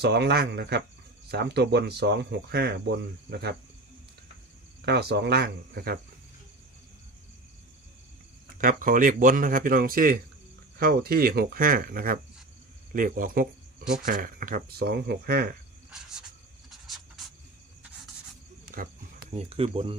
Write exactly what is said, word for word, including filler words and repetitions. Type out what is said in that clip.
สองล่างนะครับสามตัวบนสองหกห้าบนนะครับ เก้าสองล่างนะครับ ครับเขาเรียกบนนะครับ พี่น้องซี่เข้าที่หกห้านะครับ เรียกออกหกหกห้านะครับสองหกห้า ครับนี่คือบน